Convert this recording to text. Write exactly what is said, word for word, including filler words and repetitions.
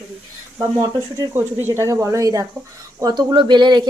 বা মটরশুঁটির কচুরি যেটাকে বলো। এই দেখো কতগুলো বেলে রেখে।